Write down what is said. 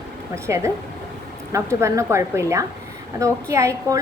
പക്ഷേ അത് ഡോക്ടർ പറഞ്ഞു കുഴപ്പമില്ല, അത് ഓക്കെ ആയിക്കോളും.